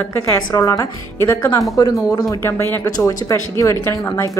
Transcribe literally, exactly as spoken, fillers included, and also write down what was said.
ഇതൊക്കെ കാസറോളാണ്. ഇതൊക്കെ നമുക്കൊരു നൂറ് നൂറ്റമ്പതിനൊക്കെ ചോദിച്ച് പെശകി മേടിക്കണമെങ്കിൽ നന്നായി.